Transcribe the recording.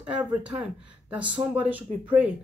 Every time that somebody should be praying.